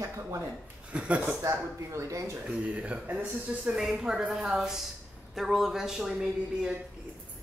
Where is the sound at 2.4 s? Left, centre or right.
Centre.